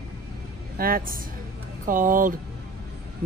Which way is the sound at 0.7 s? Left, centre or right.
Right.